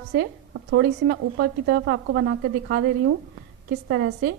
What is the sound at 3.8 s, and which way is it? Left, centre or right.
Speech, right.